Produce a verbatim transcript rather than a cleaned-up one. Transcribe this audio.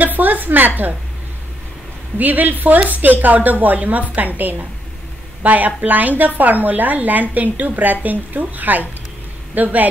The first method, we will first take out the volume of container by applying the formula length into breadth into height. The value